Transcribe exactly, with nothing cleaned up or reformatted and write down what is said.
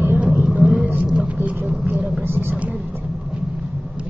Y no es lo que yo quiera precisamente.